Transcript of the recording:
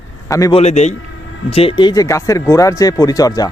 আমি বলে দেই যে এই যে গাছের গোড়ার যে পরিচর্যা।